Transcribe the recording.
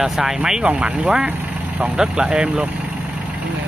Xài máy còn mạnh quá, còn rất là êm luôn.